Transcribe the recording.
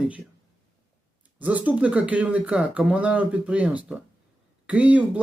Заступника керівника комунального підприємства Київ.